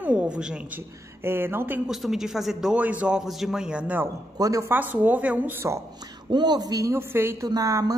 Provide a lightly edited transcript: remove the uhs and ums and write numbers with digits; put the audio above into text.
Um ovo, gente. Não tenho costume de fazer dois ovos de manhã, não. Quando eu faço ovo, é um só. Um ovinho feito na